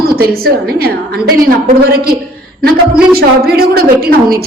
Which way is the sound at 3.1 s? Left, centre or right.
Right.